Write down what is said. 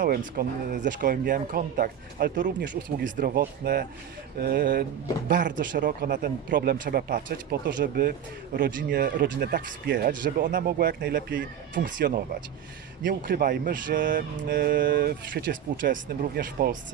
Ze szkołą miałem kontakt, ale to również usługi zdrowotne. Bardzo szeroko na ten problem trzeba patrzeć po to, żeby rodzinę tak wspierać, żeby ona mogła jak najlepiej funkcjonować. Nie ukrywajmy, że w świecie współczesnym, również w Polsce,